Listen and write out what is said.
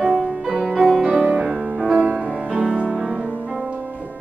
(no speech)